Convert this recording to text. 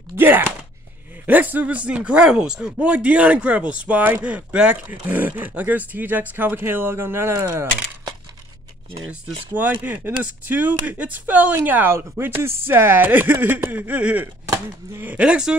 Get out! Next up is The Incredibles! More like The Unincredibles! Spine, back, here's THX Cavalcade logo, no, no, no, no. Here's disc 1, and disc 2, it's falling out, which is sad. And next up